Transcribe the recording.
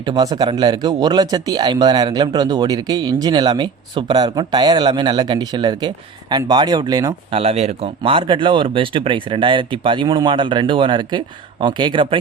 8 மாதம் கரண்ட்டில் இருக்குது. 1,50,000 கிலோமீட்டர் வந்து ஓடி இருக்குது. இன்ஜின் எல்லாமே சூப்பராக இருக்கும். டயர் எல்லாமே நல்ல கண்டிஷனில் இருக்குது. அண்ட் பாடி அவுட்லைனும் நல்லாவே இருக்கும். மார்க்கெட்டில் ஒரு best price. 2013 model, ரெண்டு ஓனருக்கு. அவங்க கேட்குற ப்ரைஸ்.